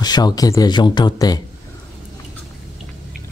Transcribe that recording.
Sau kia thì rong trâu tệ.